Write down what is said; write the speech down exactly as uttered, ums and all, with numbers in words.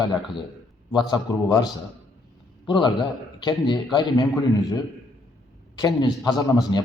Alakalı WhatsApp grubu varsa buralarda kendi gayrimenkulünüzü kendiniz pazarlamasını.